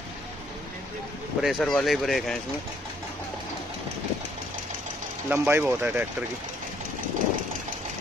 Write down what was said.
Pressure वाले ही break हैं इसमें। लंबाई बहुत है ट्रैक्टर की।